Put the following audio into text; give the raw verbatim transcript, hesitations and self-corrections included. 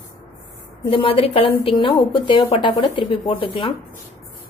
இந்த மாதிரி கலந்துட்டிங்கன்னா உப்பு தேவைப்பட்டால் கூட திருப்பி போட்டுக்கலாம்.